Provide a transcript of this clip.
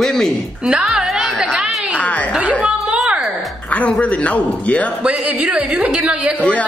With me. No, that ain't the game. Do you want more? I don't really know. Yeah. But if you can get no yes or no.